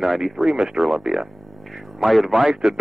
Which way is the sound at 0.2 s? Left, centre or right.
Centre.